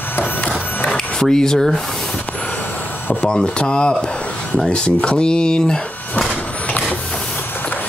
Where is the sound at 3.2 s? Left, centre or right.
Left.